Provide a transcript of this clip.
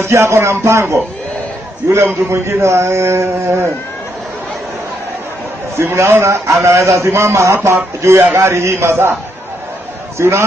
Ako na mpango. Yule mtu mwingine si mnaona anaweza simama hapa juu ya gari hii masaa, si unaona?